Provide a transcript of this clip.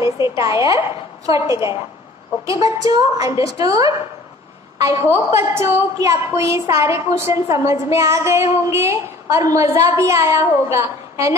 से टायर फट गया। ओके बच्चों, understood? I hope बच्चों कि आपको ये सारे क्वेश्चन समझ में आ गए होंगे और मज़ा भी आया होगा, है ना?